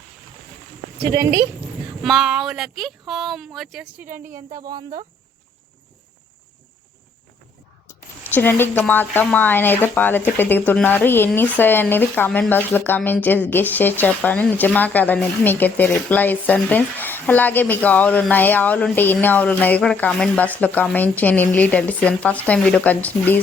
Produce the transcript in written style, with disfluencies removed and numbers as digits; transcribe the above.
చూడండి, మా ఆవులకి హోమ్ వచ్చేసి చూడండి ఎంత బాగుందో. చూడండి, ఇంకా మా అత్త మా ఆయన అయితే పాలైతే పెతుకుతున్నారు. ఎన్ని ఇస్తాయి అనేది కామెంట్ బాక్స్లో కామెంట్ చేసి గెస్ చేసి చెప్పండి. నిజమా కాదనేది మీకైతే రిప్లై ఇస్తాను ఫ్రెండ్స్. అలాగే మీకు ఆవులు ఉన్నాయి, ఆవులు ఉంటే ఎన్ని ఆవులు ఉన్నాయి కూడా కామెంట్ బాక్స్లో కామెంట్ చేయండి. ఎన్ని లీటర్లు ఇస్తాను. First time video కొంచెం ప్లీజ్.